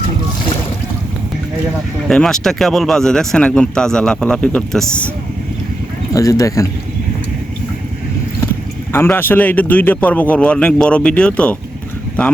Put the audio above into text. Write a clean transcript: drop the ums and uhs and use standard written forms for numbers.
এই মাছটা কেবল বাজে, দেখছেন একদম তাজা, লাফালাফি করতেছে। ওই যে দেখেন, আমরা আসলে এইটা দুইটা পর্ব করবো, অনেক বড় ভিডিও তো।